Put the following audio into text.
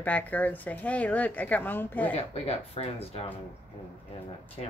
Backyard and say, hey, look, I got my own pet. We got friends down in Tampa.